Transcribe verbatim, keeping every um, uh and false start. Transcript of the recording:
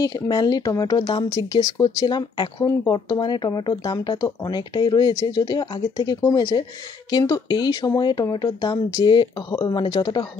Mainly টমেটোর দাম জিজ্ঞেস করছিলাম। এখন বর্তমানে টমেটোর দামটা তো অনেকটাই রয়েছে, যদিও আগের থেকে কমেছে, কিন্তু এই সময়ে টমেটোর দাম যে মানে যতটা।